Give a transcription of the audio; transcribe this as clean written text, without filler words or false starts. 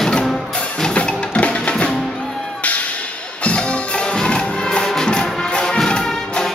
(no speech)